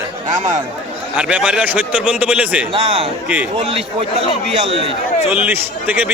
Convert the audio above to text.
আমার। আর ব্যাপারীরা 70 পর্যন্ত বলেছে? না। কি? 40, 45, 42। 40 থেকে।